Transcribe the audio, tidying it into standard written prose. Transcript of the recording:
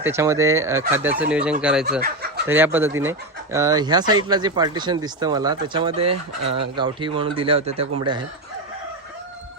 त्याच्यामध्ये खाद्याचं नियोजन करायचं तर या पद्धतीने. ह्या साईडला जे पार्टिशन दिसतं मला, त्याच्यामध्ये गावठी म्हणून दिल्या होत्या त्या कोंबड्या आहेत.